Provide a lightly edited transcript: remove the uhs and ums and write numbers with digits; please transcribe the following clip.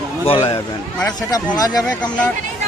বলা যাবে না। মানে সেটা বলা যাবে আপনার।